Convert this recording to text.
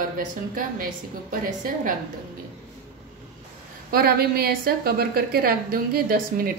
और बेसन का मैं इसी के ऊपर ऐसे रख दूंगी। और अभी मैं ऐसा कवर करके रख दूंगी 10 मिनट।